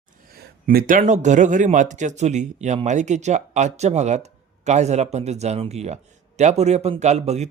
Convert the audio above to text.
मित्रांनो, घरोघरी मातीच्या चुली या मालिकेच्या आजच्या भागात काय झालं आपण ते जाणून घेऊया. त्यापूर्वी आपण काल बघितलं.